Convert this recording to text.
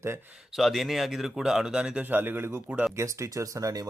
So ಅದೇನೇ ಆಗಿದ್ರು ಕೂಡ ಅನುದಾನಿತ ಶಾಲೆಗಳಿಗೂ ಕೂಡ ಗೆಸ್ಟ್ ಟೀಚರ್ಸ್ ಅನ್ನ ನೇಮಕ.